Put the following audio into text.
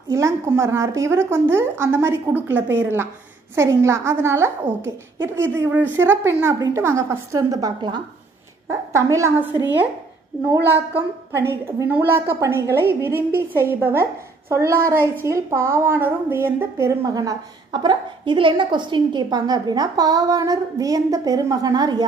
இளங்குமரனார். இப்போ இவருக்கு வந்து அந்த மாதிரி கொடுக்கல பேரெல்லாம், சரிங்களா? அதனால் ஓகே. இப்போ இது இவர் சிறப்பு என்ன அப்படின்ட்டு வாங்க ஃபஸ்ட்டு வந்து பார்க்கலாம். தமிழ் ஆசிரியர் நூலாக்க பணிகளை விரும்பி செய்பவர், சொல்லாராய்ச்சியில் பாவாணரும் வியந்த பெருமகனார். அப்புறம் இதில் என்ன கொஸ்டின் கேட்பாங்க அப்படின்னா, பாவாணர் வியந்த பெருமகனார்.